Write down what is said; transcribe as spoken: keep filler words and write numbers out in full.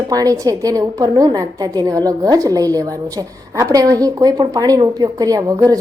પાણી છે તેને ઉપર ન નાખતા તેને અલગ જ લઈ લેવાનું છે. આપણે અહીં કોઈ પણ પાણીનો ઉપયોગ કર્યા વગર જ.